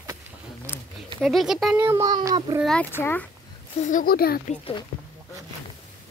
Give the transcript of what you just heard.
Jadi kita nih mau ngobrol aja. Susuku udah habis tuh.